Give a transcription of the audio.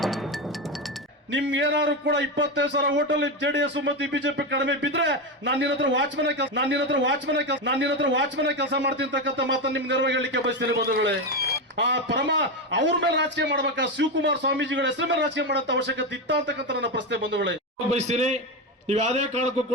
ನಿಮ್ಗೆ ಏನಾದ್ರು ಕೂಡ 25,000 ಓಟಲ್ಲಿ ಜೆಡಿಎಸ್ ಮತ್ತೆ ಬಿಜೆಪಿ ಕಡಿಮೆ ಬಿದ್ರೆ ನಾನು ನಿನ್ನ ಹತ್ರ ವಾಚ್ಮನ ಕೆಲಸ, ನಾನು ನಿನ್ನ ಹತ್ರ ವಾಚ್ಮನ ಕೆಲಸ, ನಾನು ನಿನ್ನ ಹತ್ರ ವಾಚ್ಮನ ಕೆಲಸ ಮಾಡ್ತೀನಿ ಅಂತಕ್ಕಂಥ ಮಾತನ್ನ ನಿಮ್ ನೇರವಾಗಿ ಹೇಳಲಿಕ್ಕೆ ಬಯಸ್ತೀನಿ ಬಂಧುಗಳೇ. ಆ ಪರಮ ಅವ್ರ ಮೇಲೆ ರಾಜಕೀಯ ಮಾಡ್ಬೇಕಾ, ಶಿವಕುಮಾರ್ ಸ್ವಾಮೀಜಿಗಳ ಹೆಸರ ಮೇಲೆ ರಾಜಕೀಯ ಮಾಡಂತ ಅವಶ್ಯಕತೆ ಇತ್ತ ಅಂತಕ್ಕಂಥ ನನ್ನ ಪ್ರಶ್ನೆ ಬಂಧುಗಳೇ. ಬಯಸ್ತೀನಿ, ನೀವು ಯಾವುದೇ ಕಾರಣಕ್ಕೂ.